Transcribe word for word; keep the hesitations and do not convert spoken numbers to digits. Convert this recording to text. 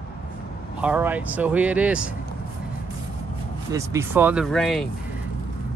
All right, so here it is. It's before the rain.